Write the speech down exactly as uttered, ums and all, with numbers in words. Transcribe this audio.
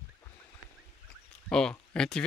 Ó, a gente vê.